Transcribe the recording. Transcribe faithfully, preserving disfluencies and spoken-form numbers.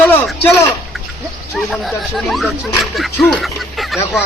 চলো চলো, ছু মন্তর, ছু মন্তর, ছু মন্তর, ছু। দেখো।